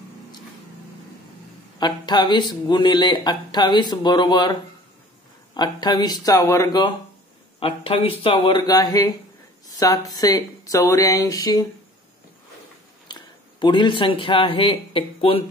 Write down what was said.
28 गुणिले 28 बरोबर 28चा वर्ग. 28चा वर्ग आहे 784. पुढील संख्या आहे 29.